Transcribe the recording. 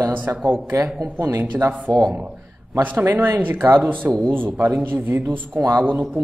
A qualquer componente da fórmula, mas também não é indicado o seu uso para indivíduos com água no pulmão.